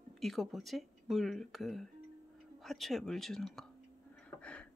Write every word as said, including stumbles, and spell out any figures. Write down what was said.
이거 뭐지? 물, 그 화초에 물 주는 거.